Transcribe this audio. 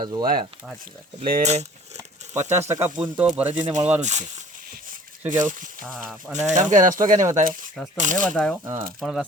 જોવા આયા. સાચી વાત. એટલે 50% પૂન તો ભરતજીને મળવાનું જ છે. શું કેવું? હા, અને કેમ કે રસ્તો કેને બતાવ્યો? રસ્તો મેં બતાવ્યો. હા. પણ.